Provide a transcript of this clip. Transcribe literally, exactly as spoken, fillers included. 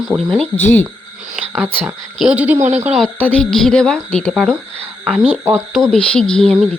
পরিমাণে ঘি। আচ্ছা, কেউ যদি মনে করো অত্যাধিক ঘি দেওয়া, দিতে পারো। আমি অত বেশি ঘি আমি।